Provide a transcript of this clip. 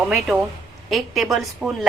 Tomato, 1 tablespoon.